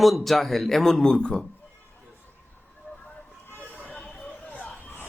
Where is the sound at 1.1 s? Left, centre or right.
Centre.